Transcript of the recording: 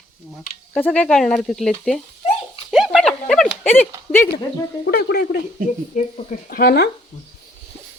कसं काय कळणार पिकलेत ते? ए पडला, ए पडला, ए दे दे इकडं. कुठे कुठे कुठे? हा ना.